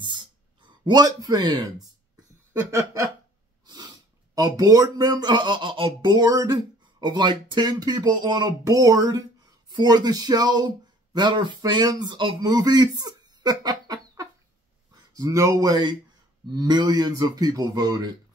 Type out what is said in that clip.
What fans? A board member, a board of like 10 people on a board for the show that are fans of movies? There's no way millions of people voted.